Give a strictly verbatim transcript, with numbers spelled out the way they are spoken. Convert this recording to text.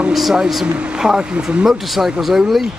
Alongside some parking for motorcycles only.